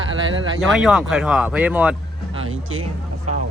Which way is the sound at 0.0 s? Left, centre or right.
Right.